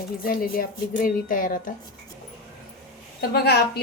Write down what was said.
ही झालेली आपली ग्रेव्ही तयार आता. तर बघा आपली.